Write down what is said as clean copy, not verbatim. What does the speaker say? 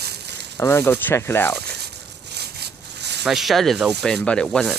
I'm gonna go check it out. My shed is open, but it wasn't